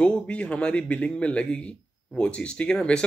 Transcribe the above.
जो भी हमारी बिलिंग में लगेगी वो चीज़, ठीक है ना। वैसे।